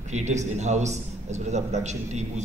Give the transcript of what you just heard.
Creatives in-house, as well as our production team who's